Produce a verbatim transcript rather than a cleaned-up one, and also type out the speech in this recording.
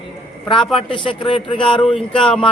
Property secretary గారు, ఇంకా మా.